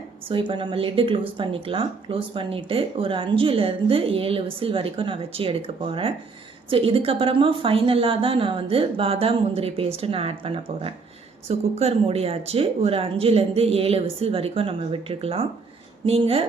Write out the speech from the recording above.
So இப்போ நம்ம lid close பண்ணிக்கலாம். க்ளோஸ் பண்ணிவிட்டு ஒரு 5லேருந்து 7 விசில் வரைக்கும் நான் வச்சு எடுக்க போகிறேன். ஸோ இதுக்கப்புறமா ஃபைனலாக தான் நான் வந்து பாதாம் முந்திரி பேஸ்ட்டு நான் ஆட் பண்ண போகிறேன். So cooker மூடியாச்சு. ஒரு 5லேருந்து 7 விசில் வரைக்கும் நம்ம விட்டுருக்கலாம். நீங்கள்